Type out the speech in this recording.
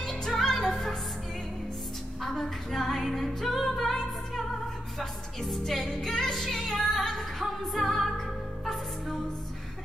Deine, was ist? Aber Kleine, du weinst ja. Was ist denn geschehen? Komm, sag, was ist los?